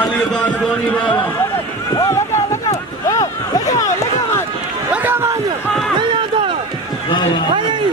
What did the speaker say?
عباس گونی، واہ واہ۔ واہ واہ۔